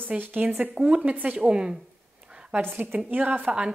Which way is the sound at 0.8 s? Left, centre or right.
Right.